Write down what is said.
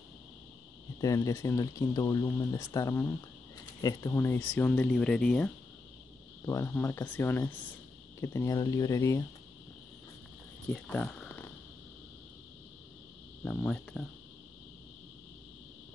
Este vendría siendo el quinto volumen de Starman. Esta es una edición de librería. Todas las marcaciones que tenía la librería. Aquí está la muestra.